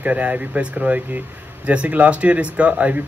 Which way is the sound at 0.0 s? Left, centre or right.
Right.